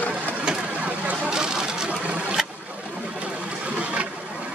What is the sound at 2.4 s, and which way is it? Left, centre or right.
Boat, centre.